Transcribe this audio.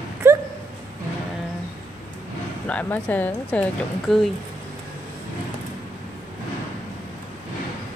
Nói mà sợ, sợ chúng cười.